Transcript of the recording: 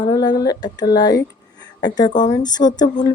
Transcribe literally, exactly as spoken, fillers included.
ভালো লাগলে একটা লাইক, একটা কমেন্টস করতে ভুল।